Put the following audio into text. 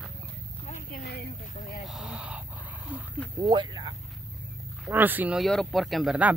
Ay, que me dijo que comiera chile. Huela. Si no lloro porque en verdad.